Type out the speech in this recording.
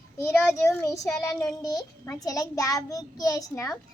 ఈరోజు మీషోలో నుండి మా చెల్లెకి బ్యాగ్ బుక్ చేసినాం.